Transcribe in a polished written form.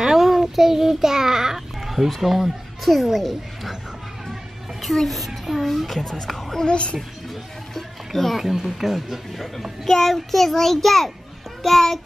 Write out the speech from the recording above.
I want to do that. Who's going? Kinsley. Kinsley's going. Kinsley's going. Go, Kinsley, go. Go, Kinsley, go. Go,